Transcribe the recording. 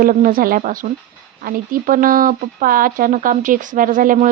लग्न झाल्यापासून. आणि ती पण पप्पा अचानक आमचे एक्सपायर झाल्यामुळे.